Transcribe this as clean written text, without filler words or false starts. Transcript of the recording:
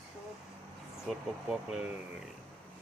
สดปกๆเลย